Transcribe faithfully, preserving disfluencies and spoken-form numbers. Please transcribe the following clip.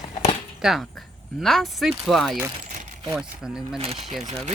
Так, насипаю. Ось вони в мене ще залишилися.